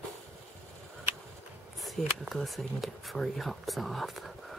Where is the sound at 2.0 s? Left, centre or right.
Centre.